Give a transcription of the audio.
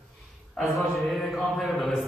از واژه comparable.